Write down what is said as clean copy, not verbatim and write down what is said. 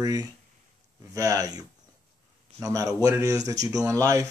Valuable. No matter what it is that you do in life.